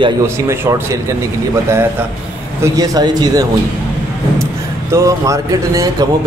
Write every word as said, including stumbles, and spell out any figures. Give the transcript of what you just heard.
आई ओ सी में short cell करने के लिए बताया था। तो ये सारी चीज़ें हुई। तो मार्केट ने कमो।